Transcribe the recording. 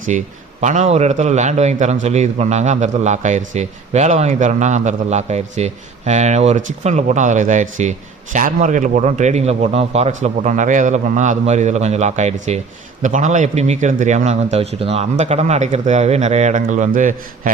பணம் ஒரு இடத்துல லேண்ட் வாங்கி தரேன்னு சொல்லி இது பண்ணாங்க, அந்த இடத்துல லாக் ஆயிருச்சு. வேலை வாங்கி தரேன்னாங்க, அந்த இடத்துல லாக் ஆயிருச்சு. ஒரு சிக் ஃபண்டில் போட்டோம், அதில் இதாயிருச்சு. ஷேர் மார்க்கெட்டில் போட்டோம், ட்ரேடிங்கில் போட்டோம், ஃபாரெக்ஸில் போட்டோம், நிறைய இதில் பண்ணோம், அது மாதிரி இதில் கொஞ்சம் லாக் ஆகிடுச்சு. இந்த பணம்லாம் எப்படி மீக்கிறதுன்னு தெரியாமல் நாங்கள் வந்து தவிச்சிட்டு இருந்தோம். அந்த கடனை அடைக்கிறதுக்காகவே நிறைய இடங்கள் வந்து